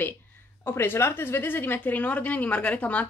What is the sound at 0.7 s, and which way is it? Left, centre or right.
A woman's voice, left.